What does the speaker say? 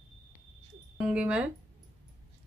मैं।